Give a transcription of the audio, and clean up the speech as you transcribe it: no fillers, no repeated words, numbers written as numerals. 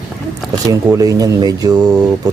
Kasi yung kulay niyan medyo